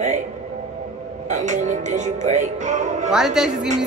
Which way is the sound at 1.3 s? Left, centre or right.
Right.